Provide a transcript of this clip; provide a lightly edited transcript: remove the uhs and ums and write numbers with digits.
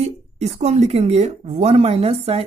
इसको हम लिखेंगे 1 माइनस साइन।